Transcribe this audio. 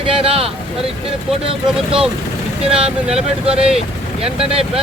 మరి ఇచ్చిన కూటమి ప్రభుత్వం ఇచ్చిన హామీ నిలబెట్టుకొని వెంటనే.